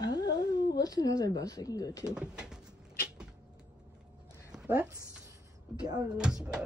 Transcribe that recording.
Oh, what's another bus I can go to? Let's get out of this bus.